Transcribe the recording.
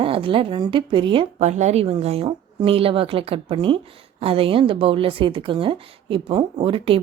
அதில் 2 பெரிய பல்லாரி வெங்காயம் நீல வாக்கில் கட் பண்ணி அதையும் இந்த பவுலில் சேர்த்துக்கோங்க. இப்போ ஒரு டேபிள்